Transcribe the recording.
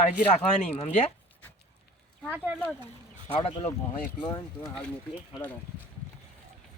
કાળજી રાખવાની, સમજ્યા? હા, ચલો. હાવડા પેલો ભણો એકલો હોય ને તો હાલ મોકલી હાડો તાર.